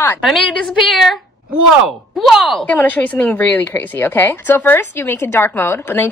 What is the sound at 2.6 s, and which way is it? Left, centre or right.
A woman's voice, left.